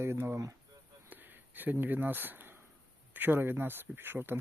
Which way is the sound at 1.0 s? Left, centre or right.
Right.